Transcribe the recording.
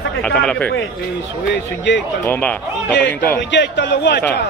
Alza la fe. Eso, inyéctalo. Bomba. Inyéctalo, inyéctalo, guacha.